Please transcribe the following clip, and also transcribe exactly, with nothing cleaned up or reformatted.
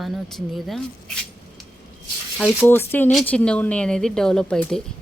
బాగానే వచ్చింది కదా. అవి కోస్తేనే చిన్నగా ఉన్నాయి అనేది డెవలప్ అవుతాయి.